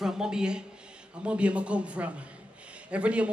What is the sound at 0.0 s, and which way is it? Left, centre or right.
A man's voice, centre.